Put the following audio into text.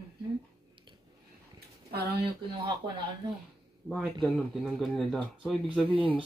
Parang yung kinuha ko na ano. Bakit ganun? Tinanggal nila. So, ibig sabihin,